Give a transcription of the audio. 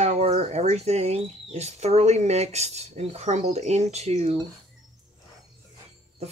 Flour, everything is thoroughly mixed and crumbled into the